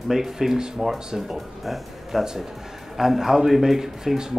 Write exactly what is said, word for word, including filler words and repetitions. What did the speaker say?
Make things more simple. Eh? That's it. And how do you make things more